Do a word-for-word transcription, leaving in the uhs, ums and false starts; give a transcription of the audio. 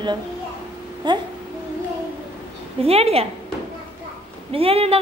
ഏ, ബിരിയാണിയാ? ബിരിയാണി.